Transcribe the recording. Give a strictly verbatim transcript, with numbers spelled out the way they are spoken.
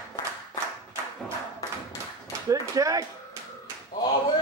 Big kick. Oh,